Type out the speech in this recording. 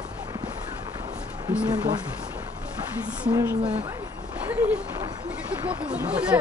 Небо заснеженное.